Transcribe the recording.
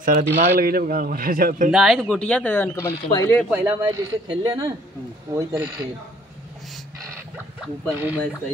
सारा दिमाग लगेले गान मारा जाता है। नहीं तो गोटिया तो अनकमन। पहले पहला मैच जैसे खेल ले ना, वही तरह खेल ऊपर वो मैच सही।